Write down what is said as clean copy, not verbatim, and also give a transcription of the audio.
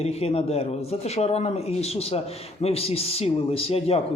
Гріхи на дерево, за те, що ранами Ісуса ми всі зцілились. Я дякую.